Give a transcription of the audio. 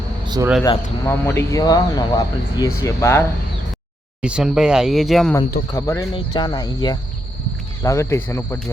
સૂરજ હાથમાં મળી ગયો અને હવે આપણે જઈએ છીએ બહાર. કિશનભાઈ આવીએ છે, મને તો ખબર નહીં ચાન આવી ગયા લાગે સ્ટેશન ઉપર.